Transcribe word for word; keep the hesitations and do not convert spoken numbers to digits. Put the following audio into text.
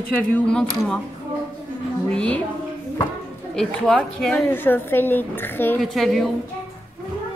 Tu as vu où? Montre-moi. Oui. Et toi, qui est? Moi, je fais les traits. Que tu as vu où?